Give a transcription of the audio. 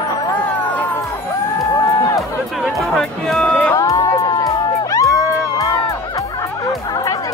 왼쪽으로 할게요.